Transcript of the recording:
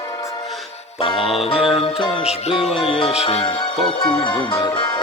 Pamiętasz, była jesień, pokój numer